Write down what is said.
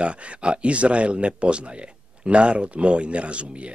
A Izrael ne poznaje, narod moj ne razumije.